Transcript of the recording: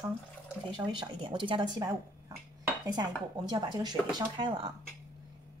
汤，你可以稍微少一点，我就加到750。好，再下一步，我们就要把这个水给烧开了啊。